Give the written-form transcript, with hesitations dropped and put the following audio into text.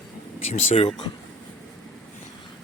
Kimse yok.